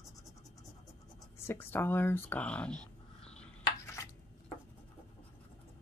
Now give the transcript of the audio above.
$6 gone.